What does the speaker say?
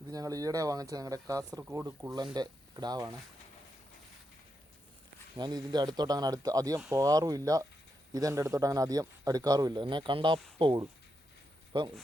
ഇത് ഞങ്ങൾ ഈയിടെ വാങ്ങിച്ച ഞങ്ങളുടെ കാസർഗോഡ് കുള്ളന്റെ കിടാവാണ്. ഞാൻ ഇതിന്റെ അടുത്തോട്ട് അങ്ങനെ അടുത്ത് അധികം പോകാറുമില്ല, ഇതെന്റെ അടുത്തോട്ട് അങ്ങനെ അധികം അടുക്കാറുമില്ല. എന്നെ കണ്ടാൽ അപ്പോൾ ഓടും. ഇപ്പം.